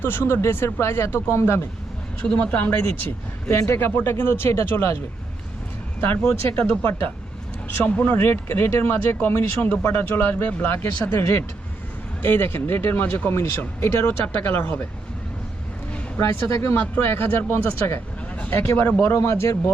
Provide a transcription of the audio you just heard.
এত সুন্দর ড্রেসের প্রাইস এত কম দামে শুধুমাত্র আমরাই দিচ্ছি। প্যান্টের কাপড়টা কিন্তু হচ্ছে এটা চলে আসবে। তারপর হচ্ছে একটা দোপাট্টা, সম্পূর্ণ রেডের মাঝে কম্বিনেশন দোপাট্টা চলে আসবে, ব্ল্যাকের সাথে রেড। এই দেখেন রেডের মাঝে কম্বিনেশন, এটারও চারটা কালার হবে। প্রাইসটা থাকবে মাত্র 1050 টাকায়, একেবারে বড় মাঝের।